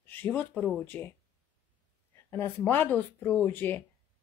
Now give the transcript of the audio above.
život prođe, da nas mladost prođe.